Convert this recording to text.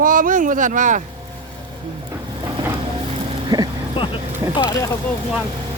พอมึงว่าซั่นว่า พ่อเดี๋ยวก็ห่วง